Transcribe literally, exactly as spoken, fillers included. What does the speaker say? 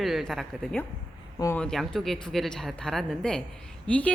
달았거든요. 어, 양쪽에 두 개를 잘 달았는데 이게.